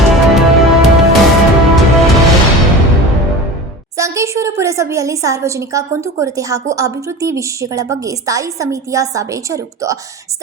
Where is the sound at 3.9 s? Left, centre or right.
Centre.